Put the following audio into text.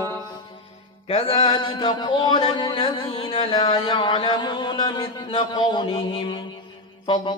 كذلك قال الذين لا يعلمون مثل قولهم.